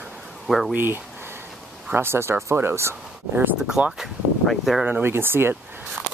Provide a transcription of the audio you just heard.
Where we processed our photos. There's the clock right there. I don't know if you can see it.